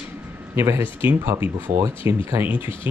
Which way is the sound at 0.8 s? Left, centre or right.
Right.